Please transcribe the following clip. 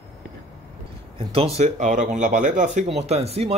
Entonces, ahora con la paleta así como está encima.